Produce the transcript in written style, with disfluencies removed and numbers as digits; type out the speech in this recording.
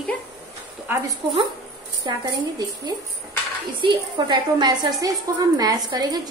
ठीक है, तो अब इसको हम क्या करेंगे, देखिए इसी पोटैटो मैशर से इसको हम मैश करेंगे।